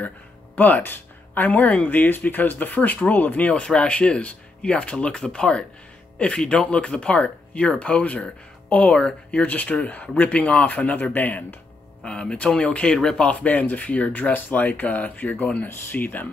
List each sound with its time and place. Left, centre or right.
0.6 s speech: left
12.0 s speech: centre